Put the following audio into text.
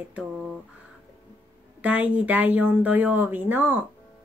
第2第4土曜日の。